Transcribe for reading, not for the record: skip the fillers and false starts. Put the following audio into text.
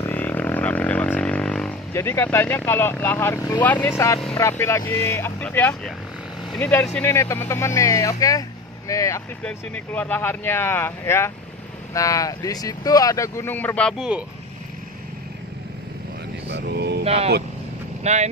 Di Gunung Merapi lewat sini. Jadi katanya kalau lahar keluar nih saat Merapi lagi aktif ya. Ya. Ini dari sini nih teman-teman nih, oke? Nih aktif dari sini keluar laharnya ya. Nah, di situ ada Gunung Merbabu. Wah, ini baru kabut. Nah, ini.